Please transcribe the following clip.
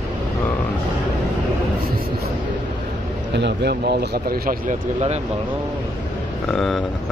Ana bu ham oldi qatorga shoshilayotganlar ham bor.